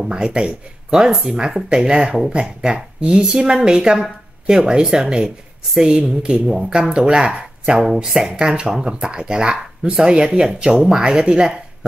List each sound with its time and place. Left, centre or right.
0.1 s a woman's voice: centre